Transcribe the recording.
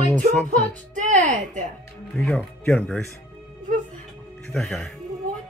My Two Punch dead. There you go. Get him, Grace. Get that guy. What?